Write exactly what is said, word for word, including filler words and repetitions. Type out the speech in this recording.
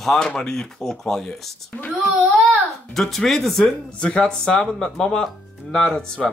Haar manier ook wel juist. De tweede zin, ze gaat samen met mama naar het zwembad.